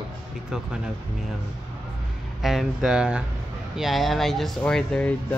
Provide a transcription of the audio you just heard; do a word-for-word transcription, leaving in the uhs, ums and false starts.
The coconut milk. And uh, yeah, and I just ordered.